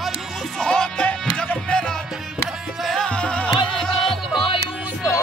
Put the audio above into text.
मायूस होके जब मेरा दिल भर गया। मायूस।